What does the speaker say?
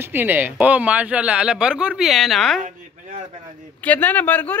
نے۔ او ماشاءاللہ، اللہ برگر بھی ہے نا؟ ہاں جی، 50 روپے نا جی۔ کتنے نا برگر؟